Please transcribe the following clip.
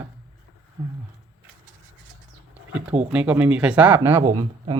ผิดถูกนี่ก็ไม่มีใครทราบนะครับผม